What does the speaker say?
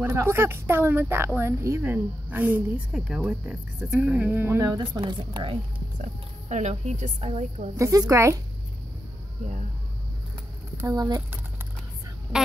What about Look how cute that one with that one. Even, I mean, these could go with this because it's gray. Well, no, this one isn't gray. So, I don't know. I like gloves. This is gray. Yeah. I love it.